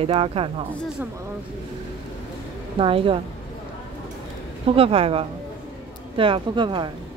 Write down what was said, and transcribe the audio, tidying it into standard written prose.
给大家看哈。这是什么东西？哪一个？扑克牌吧。对啊，扑克牌。